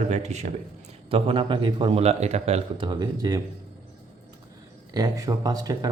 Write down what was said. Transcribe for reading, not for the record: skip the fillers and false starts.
VAT হিসাবে। তখন আপনাকে এই ফর্মুলা এটা খেয়াল করতে হবে যে 105 টাকার।